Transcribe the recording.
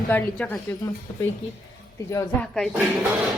काढली चकाचक मस्तपैकी, तिच्यावर झाकायचं.